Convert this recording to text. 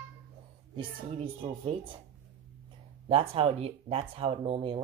You see these little feet? That's how it normally.